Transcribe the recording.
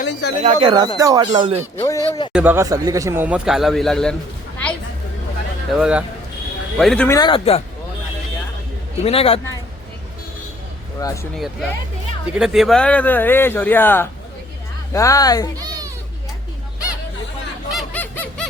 अख्ख्या रस्त्या वाट लावले. ते बघा, सगळी कशी मोमोज खायला बी लागल्या. ते बघा. वहिनी, तुम्ही नाही खात का? तुम्ही नाही खात? थोडा अश्विनी घेतला तिकडे. ते बघ. ए शौर्या, काय?